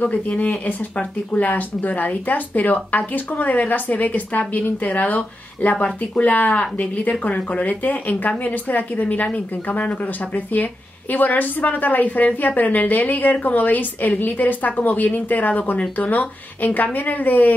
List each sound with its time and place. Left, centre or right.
0.0 s speech: left